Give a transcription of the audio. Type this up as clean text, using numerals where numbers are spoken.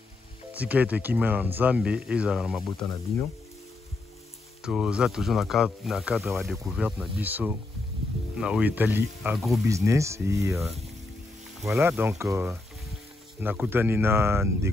Tika ete kimia na Nzambe ezala na mabota na bino. Toza toujours na cadre ya badécouverte na biso na oyo etali agro business et voilà, donc nakutani na ndeko.